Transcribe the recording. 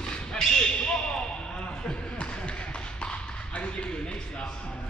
That's it. Come on. I can give you a knee start.